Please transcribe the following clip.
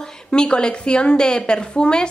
Mi colección de perfumes.